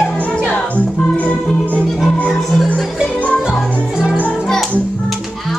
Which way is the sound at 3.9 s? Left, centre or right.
Centre.